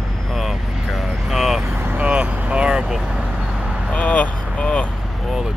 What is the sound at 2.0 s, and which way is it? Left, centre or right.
Speech, centre.